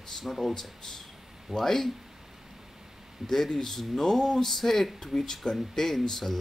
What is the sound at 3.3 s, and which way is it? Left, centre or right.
Speech, centre.